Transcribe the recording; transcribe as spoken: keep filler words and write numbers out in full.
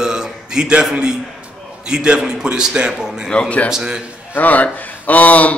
Uh, he definitely, he definitely put his stamp on that. You know what I'm saying? All right. Um.